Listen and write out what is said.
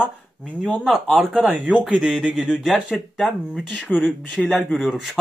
Minyonlar arkadan yok ede ede geliyor. Gerçekten müthiş bir şeyler görüyorum şu